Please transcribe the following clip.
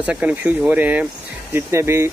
सा कंफ्यूज हो रहे हैं, जितने भी।